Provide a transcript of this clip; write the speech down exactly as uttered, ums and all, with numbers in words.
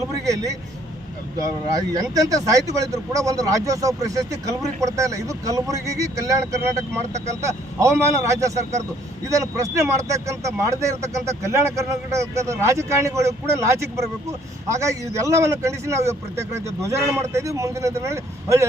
ಕಲಬುರಗಿಯಲ್ಲಿ ಎಂತೆಂಥ ಸಾಹಿತಿಗಳಿದ್ರು ಕೂಡ ಒಂದು ರಾಜ್ಯೋತ್ಸವ ಪ್ರಶಸ್ತಿ ಕಲಬುರಗಿ ಕೊಡ್ತಾ ಇಲ್ಲ. ಇದು ಕಲಬುರಗಿಗೆ ಕಲ್ಯಾಣ ಕರ್ನಾಟಕ ಮಾಡ್ತಕ್ಕಂಥ ಅವಮಾನ ರಾಜ್ಯ ಸರ್ಕಾರದ್ದು. ಇದನ್ನು ಪ್ರಶ್ನೆ ಮಾಡ್ತಕ್ಕಂಥ, ಮಾಡದೇ ಇರತಕ್ಕಂಥ ಕಲ್ಯಾಣ ಕರ್ನಾಟಕದ ರಾಜಕಾರಣಿಗಳು ಕೂಡ ನಾಚಿಕೆ ಬರಬೇಕು. ಹಾಗಾಗಿ ಇದೆಲ್ಲವನ್ನು ಖಂಡಿಸಿ ನಾವು ಇವತ್ತು ಪ್ರತ್ಯೇಕ ರಾಜ್ಯ ಧ್ವಜಾರೋಹಣ ಮಾಡ್ತಾ ಇದ್ದೀವಿ. ಮುಂದಿನ ದಿನಗಳಲ್ಲಿ ಹಳ್ಳಿ.